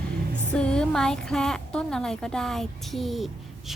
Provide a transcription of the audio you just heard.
ซื้อไม้แคระต้นอะไรก็ได้ที่